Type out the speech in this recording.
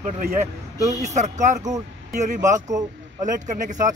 पड़ रही है। तो इस सरकार को और विभाग को अलर्ट करने के साथ।